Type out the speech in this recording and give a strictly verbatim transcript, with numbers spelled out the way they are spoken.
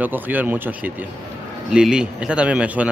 Lo cogió en muchos sitios. Lili, esta también me suena.